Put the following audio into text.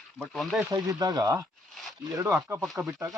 But ಒಂದೇ size ಇದ್ದಾಗ ಈ ಎರಡು ಅಕ್ಕಪಕ್ಕ ಬಿಟ್ಟಾಗ.